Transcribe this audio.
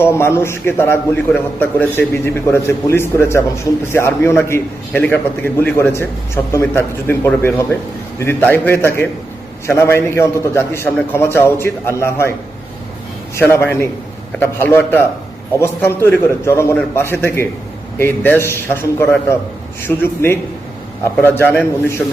মানুষকে তারা গুলি করে হত্যা করেছে, বিজিবি করেছে, পুলিশ করেছে এবং শুনতেছি আর্মিও নাকি হেলিকপ্টার থেকে গুলি করেছে। সত্য মিথ্যা কিছুদিন পরে বের হবে। যদি তাই হয়ে থাকে, সেনাবাহিনীকে অন্তত জাতির সামনে ক্ষমা চাওয়া উচিত, আর না হয় সেনাবাহিনী একটা ভালো একটা অবস্থান তৈরি করে জনগণের পাশে থেকে এই দেশ শাসন করার একটা সুযোগ নিক। আপনারা জানেন 1900।